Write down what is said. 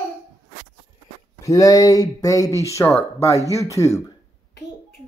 Play Baby Shark by YouTube.